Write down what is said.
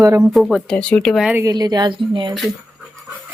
गरम खूप होते. शेवटी बाहेर गेले ते अजून नाही अजून.